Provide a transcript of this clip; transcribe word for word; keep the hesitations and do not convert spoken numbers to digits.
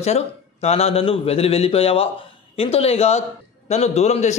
నానా నన్ను వదిలి వెళ్ళిపోయావా, ఇంతలోగా నన్ను దూరం చేసి.